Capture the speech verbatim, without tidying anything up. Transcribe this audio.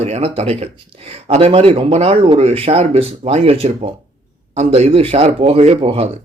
மாதிரியான தடைகள். அதே மாதிரி ரொம்ப நாள் ஒரு ஷேர் பிஸ் வாங்கி வச்சுருப்போம், அந்த இது ஷேர் போகவே போகாது.